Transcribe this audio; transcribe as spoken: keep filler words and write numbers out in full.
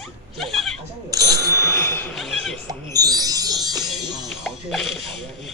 对，好像有一一些戏他们是有双面镜的嘛。啊，我觉得那个草原。